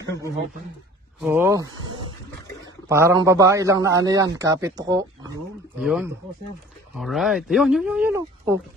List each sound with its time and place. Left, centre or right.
1.2 s speech: centre
2.9 s speech: centre